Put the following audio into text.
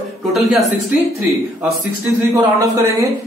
Total क्या 63, और 63 को राउंड ऑफ करेंगे।